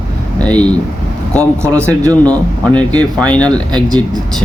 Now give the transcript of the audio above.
এই কম খরচের জন্য অনেকেই ফাইনাল এক্সিট দিচ্ছে।